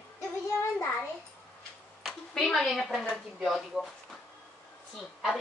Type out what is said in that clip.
Dove devo andare? Prima vieni a prendere l'antibiotico. Sì, apri.